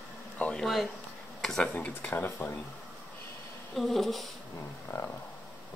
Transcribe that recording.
All your, Why? Because I think it's kind of funny. I don't know.